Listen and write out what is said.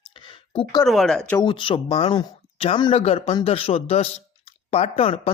Kukarwada 1492, Jamnagar 1510, Patan.